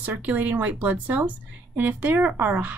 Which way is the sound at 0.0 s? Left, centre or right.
Right.